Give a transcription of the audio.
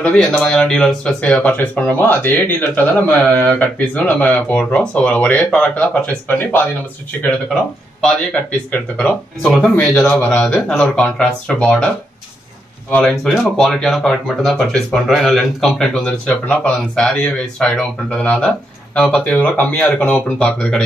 எந்த மாதிரியான dealers purchase பண்றோமோ அதே டீலர்ட்ட தான் நம்ம கட் பீஸும் நம்ம போடுறோம். ஸோ ஒரே ப்ராடக்ட் தான் பர்ச்சேஸ் பண்ணி பாதி நம்ம ஸ்டிச்சுக்கு எடுத்துக்கிறோம், பாதியே கட் பீஸ்க்கு எடுத்துக்கிறோம். ஸோ உங்களுக்கு மேஜரா வராது. நல்ல ஒரு கான்ட்ராஸ்ட் பார்டர் பரவாயில்லன்னு சொல்லி நம்ம குவாலிட்டியான ப்ராடக்ட் மட்டும் தான் பர்ச்சேஸ் பண்றோம். ஏன்னா லென்த் கம்ப்ளைண்ட் வந்துருச்சு அப்படின்னா அப்புறம் அந்த சாரியே வேஸ்ட் ஆயிடும் அப்படின்றதுனால நம்ம 10-20 ரூபா கம்மியா இருக்கணும் அப்படின்னு பாக்குறது கிடையாது.